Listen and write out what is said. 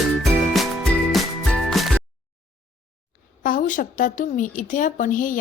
पाहू शकता तुम्ही, इथे आपण हे.